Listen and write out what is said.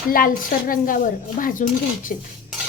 लालसर रंगावर भाजून घ्यायचे.